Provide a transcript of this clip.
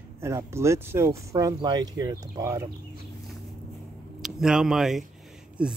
And a Blitzo front light here at the bottom. Now my